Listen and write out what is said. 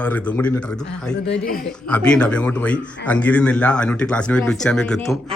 ഋതും കൂടി ഉണ്ട്. ഋതു ഹായ്. അബിയുണ്ട്, അബി അങ്ങോട്ട് പോയി. അങ്കീതിന്നില്ല, അനുട്ടി ക്ലാസ്സിന് പോയിട്ട് ഉച്ചയാകുമ്പോഴേക്ക് എത്തും.